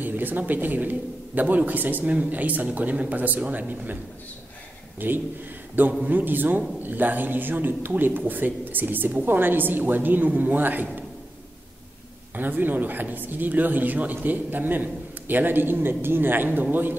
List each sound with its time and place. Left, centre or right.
0.0 s speech: right
5.0 s speech: right
12.4 s speech: right